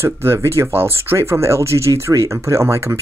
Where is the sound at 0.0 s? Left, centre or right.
Right.